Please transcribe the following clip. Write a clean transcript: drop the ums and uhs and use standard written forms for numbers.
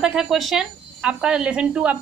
तक है क्वेश्चन आपका लेसन 2।